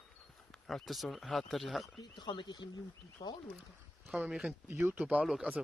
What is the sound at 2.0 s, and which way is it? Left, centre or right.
Speech, left.